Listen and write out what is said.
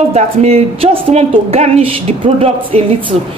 That may just want to garnish the product a little.